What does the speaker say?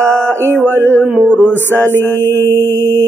والمرسلين.